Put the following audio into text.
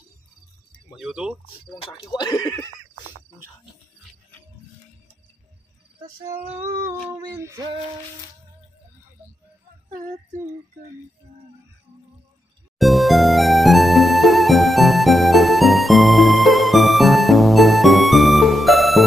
Iyo to? Memang saki kwa. Memang saki. Ta selalu minta atukan.